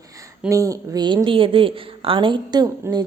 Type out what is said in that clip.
நீ வேண்டியது அனைத்தும்.